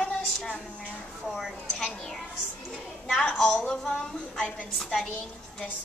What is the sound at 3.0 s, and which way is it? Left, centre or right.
Speech, centre.